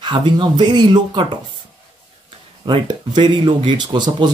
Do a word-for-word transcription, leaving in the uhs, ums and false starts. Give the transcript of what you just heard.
having a very low cutoff, right? Very low GATE score. Suppose